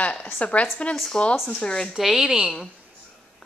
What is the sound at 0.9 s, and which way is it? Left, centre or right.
Speech, centre.